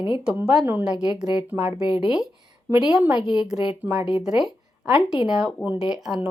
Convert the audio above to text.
ತುಂಬ ನುಣ್ಣಗೆ ಗ್ರೇಟ್ ಮಾಡಬೇಡಿ, ಮೀಡಿಯಮ್ಮಾಗಿ ಗ್ರೇಟ್ ಮಾಡಿದರೆ ಅಂಟಿನ ಉಂಡೆ ಅನ್ನೋ.